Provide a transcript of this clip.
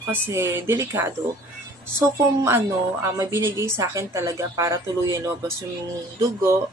Kasi delikado. So kung ano, may binigay sa akin talaga para tuluyan lumabas yung dugo.